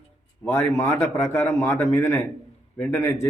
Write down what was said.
వారి మాట ప్రకారం మాట మీదనే వెంటనే.